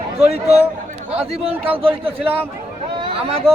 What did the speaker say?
জড়িত, আজীবনকাল জড়িত ছিলাম। আমাগো।